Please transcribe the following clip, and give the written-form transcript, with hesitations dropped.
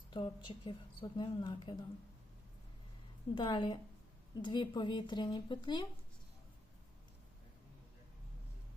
Стовпчиків з одним накидом. Далі дві повітряні петлі.